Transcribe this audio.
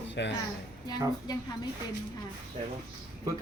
ใช่ ค่ะ ยังทำไม่เป็นค่ะ แต่ว่า ฝึก